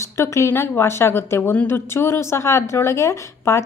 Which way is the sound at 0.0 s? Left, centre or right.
Left.